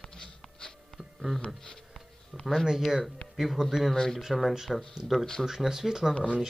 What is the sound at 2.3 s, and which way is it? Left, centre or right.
Speech, right.